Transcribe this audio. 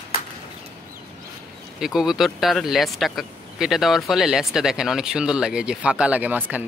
এই কবুতরটার লেজটা কেটে দেওয়ার ফলে লেজটা দেখেন অনেক সুন্দর লাগে, যে ফাঁকা লাগে মাঝখান।